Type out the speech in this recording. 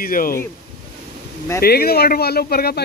एक तो वाटरफॉल ऊपर का।